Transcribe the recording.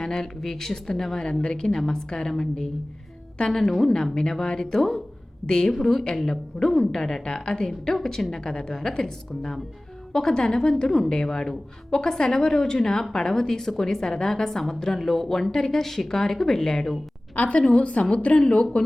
Channel వీక్షిస్తున్న వారందరికీ నమస్కారం అండి. తనను నమ్మిన వారితో దేవుడు ఎల్లప్పుడూ ఉంటాడట. అదేమిటో ఒక చిన్న కథ ద్వారా తెలుసుకుందాం. ఒక ధనవంతుడు ఉండేవాడు. ఒక సెలవు రోజున పడవ తీసుకుని సరదాగా సముద్రంలో ఒంటరిగా షికారుకు వెళ్ళాడు. అతను సముద్రంలో